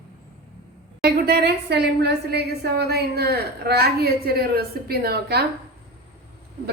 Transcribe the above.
കൂട്ടുകാരെ, സലീം ബ്ലോസിലേക്ക് സ്വാഗതം. ഇന്ന് റാഗി വെച്ചൊരു റെസിപ്പി നോക്കാം.